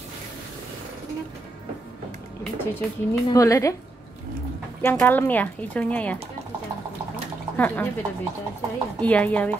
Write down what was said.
Ini hijau gini nanti. Boleh deh. Yang kalem ya, hijaunya ya. Hijaunya beda-beda aja ya. Iya, wis.